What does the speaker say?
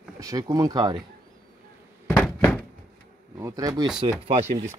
Și cu mâncare. Nu trebuie să facem.